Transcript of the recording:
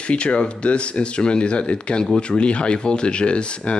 Feature of this instrument is that it can go to really high voltages.